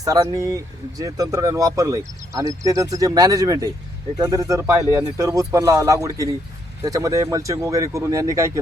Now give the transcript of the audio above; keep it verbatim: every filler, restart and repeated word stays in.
सरांनी जे तंत्रज्ञान वापरलंय आणि ते त्यांचं जे मॅनेजमेंट आहे, एकंदरीत जर पाहिलं, यांनी टरबूज पण ला- लागवड केली, त्याच्यामध्ये मल्चिंग वगैरे करून यांनी काय केलं.